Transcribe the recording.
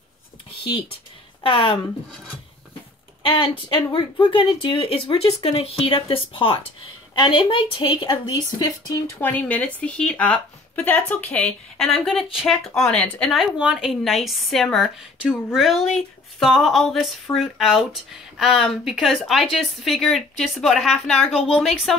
Heat. And what we're going to do is we're just going to heat up this pot. And it might take at least 15-20 minutes to heat up, but that's okay. And I'm going to check on it. And I want a nice simmer to really thaw all this fruit out, because I just figured just about a half an hour ago, we'll make some.